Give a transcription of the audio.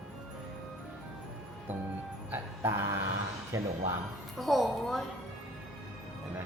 ตรงตาเทียนหลงวาง โอ้โห เห็นไหม